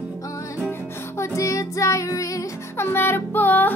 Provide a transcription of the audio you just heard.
On. Oh dear diary, I met a boy.